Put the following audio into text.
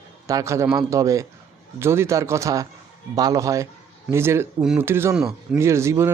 তার কথা মানতে হবে। যদি তার কথা ভালো হয় নিজের উন্নতির জন্য, নিজের জীবনের।